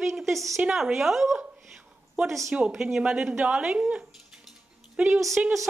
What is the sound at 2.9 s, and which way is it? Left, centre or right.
Speech, centre.